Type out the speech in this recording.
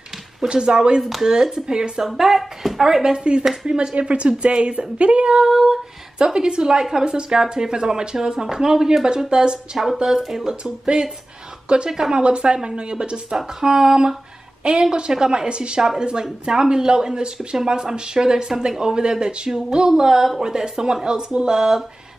which is always good to pay yourself back. All right, besties, that's pretty much it for today's video. Don't forget to like, comment, subscribe, tell your friends about my channel. So come on over here, budget with us, chat with us a little bit. Go check out my website, magnoliabudgets.com, and go check out my Etsy shop. It is linked down below in the description box. I'm sure there's something over there that you will love or that someone else will love.